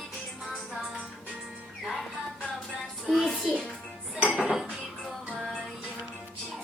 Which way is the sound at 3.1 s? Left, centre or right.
Centre.